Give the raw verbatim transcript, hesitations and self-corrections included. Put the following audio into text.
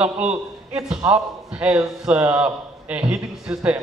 Example, each house has uh, a heating system.